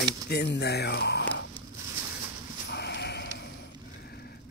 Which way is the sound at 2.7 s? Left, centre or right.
Left.